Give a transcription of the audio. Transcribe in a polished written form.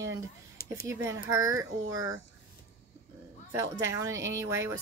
And if you've been hurt or felt down in any way.